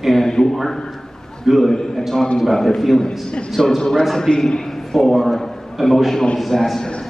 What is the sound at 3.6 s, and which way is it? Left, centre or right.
Speech, centre.